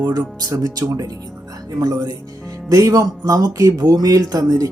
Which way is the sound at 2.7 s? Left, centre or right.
Right.